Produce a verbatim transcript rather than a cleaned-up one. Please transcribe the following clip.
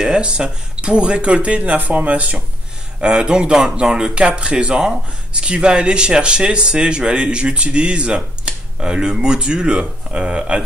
S pour récolter de l'information. Euh, donc dans, dans le cas présent, ce qui va aller chercher, c'est, je vais aller, j'utilise euh, le module euh, A.